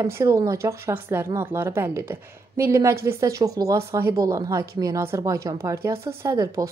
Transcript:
Təmsil olunacaq şəxslərin adları bəllidir. Milli Məclisdə çoxluğa sahib olan Hakim Yeni Azərbaycan Partiyası sədr postu.